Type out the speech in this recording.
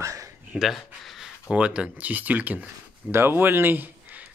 Да? Вот он, Чистюлькин. Довольный.